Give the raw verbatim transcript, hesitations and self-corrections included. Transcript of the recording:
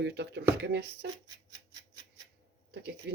Так трошки м'ясце, так як він.